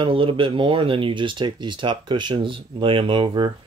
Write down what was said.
A little bit more, and then you just take these top cushions, lay them over.